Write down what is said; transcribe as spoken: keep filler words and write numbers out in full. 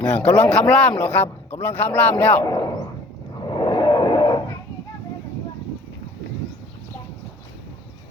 อ่ากำลังคำล่ามแล้วครับกำลังคำล่ามแล้ว